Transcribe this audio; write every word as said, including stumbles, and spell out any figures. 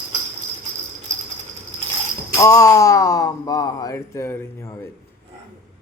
ആ ബാ, എടുത്തെറിഞ്ഞു അവൻ.